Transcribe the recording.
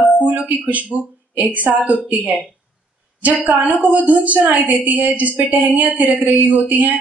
फूलों की खुशबू एक साथ उठती है। जब कानों को वो धुन सुनाई देती है जिस पे टहनियां थिरक रही होती हैं।